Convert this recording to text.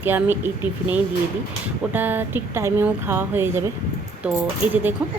আমি এই টিফিনেই দিয়ে দিই, ওটা ঠিক টাইমেও খাওয়া হয়ে যাবে। তো এই যে দেখুন।